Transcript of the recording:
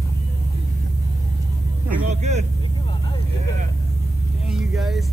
Came out good. It came out nice. Yeah. Dang, you guys.